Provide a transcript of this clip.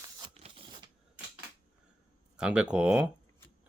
강백호.